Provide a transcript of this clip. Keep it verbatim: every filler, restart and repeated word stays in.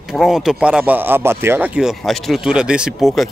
Pronto para abater. Olha aqui, ó, a estrutura desse porco aqui.